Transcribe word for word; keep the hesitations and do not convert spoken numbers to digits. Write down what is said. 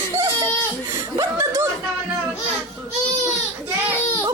Ba't natut?